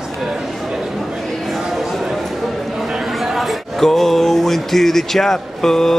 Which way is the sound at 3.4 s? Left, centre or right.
Centre.